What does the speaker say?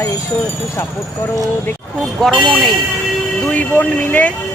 এসো, একটু সাপোর্ট করো। দেখ, খুব গরমও নেই, দুই বোন মিলে।